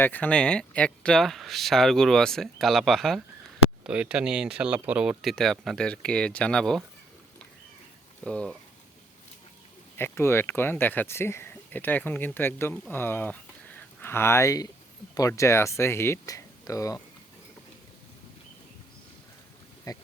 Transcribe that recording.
এখানে একটা ষাঁড় গরু আছে কালাপাহাড়। তো এটা নিয়ে ইনশাল্লাহ পরবর্তীতে আপনাদেরকে জানাবো। তো একটু ওয়েট করেন, দেখাচ্ছি। এটা এখন কিন্তু একদম হাই পর্যায়ে আছে হিট। তো।